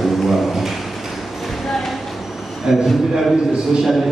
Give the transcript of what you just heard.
Wow. PPW is a social.